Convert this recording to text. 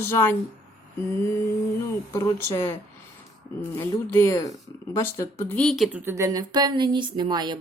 Ну, коротше, люди, бачите, от по двійки, тут іде невпевненість, немає.